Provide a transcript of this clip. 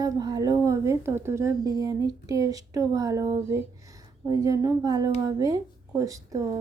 ভালো হবে ততটা বিরিয়ানির টেস্টও ভালো হবে, ওই জন্য ভালোভাবে কষতে হবে।